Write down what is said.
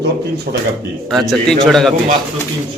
300 টাকা পিস। আচ্ছা, 300 টাকা piece। মাত্র 300।